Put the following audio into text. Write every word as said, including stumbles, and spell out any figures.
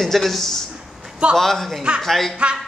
你这个花很开。